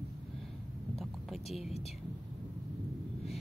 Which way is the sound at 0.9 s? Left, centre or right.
Centre.